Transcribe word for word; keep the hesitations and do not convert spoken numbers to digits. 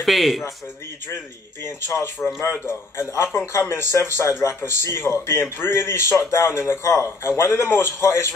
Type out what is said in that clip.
Rapper Lee Drilly being charged for a murder, and up-and-coming Surfside rapper C-Hot being brutally shot down in a car, and one of the most hottest.